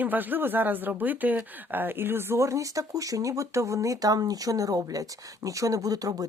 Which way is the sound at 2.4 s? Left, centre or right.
Right.